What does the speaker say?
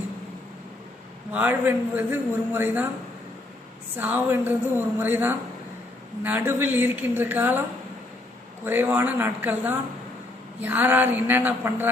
வாழ்வென்பது ஒரு முறைதான், சாவுன்றது ஒரு முறைதான். நடுவில் இருக்கின்ற காலம் குறைவான நாட்கள் தான். யார் யார் என்னென்ன பண்ணுறாங்க.